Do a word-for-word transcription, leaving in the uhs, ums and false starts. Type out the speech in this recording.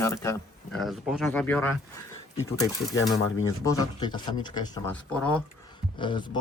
Miarkę zboża zabiorę i tutaj wsypiemy Malwinie zboża. Tutaj ta samiczka jeszcze ma sporo zboża.